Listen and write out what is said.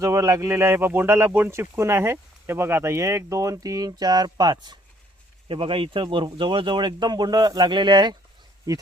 जवळ लागलेले आहे बा, बोंडाला बोंड चिपकून आहे. हे बघा आता 1, 2, 3, 4, 5. हे बघा, इथं जवळजवळ एकदम बोंड लागलेले आहे.